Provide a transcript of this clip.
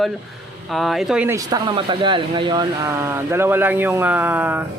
Ito ay na-stock na matagal. Ngayon, dalawa lang yung